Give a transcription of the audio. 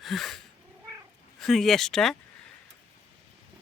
Jeszcze.